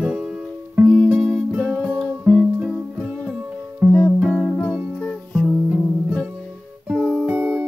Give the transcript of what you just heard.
Pick a little girl and tap her on the shoulder. Oh.